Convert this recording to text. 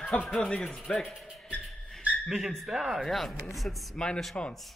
Aber doch nicht ins Back. Nicht ins Back, ja, das ist jetzt meine Chance.